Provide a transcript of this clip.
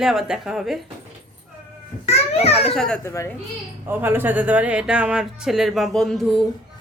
আবার দেখা হবে। ও ভালো সাজাতে পারে, ও ভালো সাজাতে পারে। এটা আমার ছেলের বা বন্ধু।